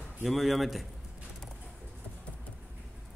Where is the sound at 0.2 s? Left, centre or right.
Centre.